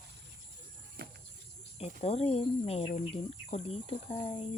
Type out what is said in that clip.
Ito rin, meron din ako dito, guys.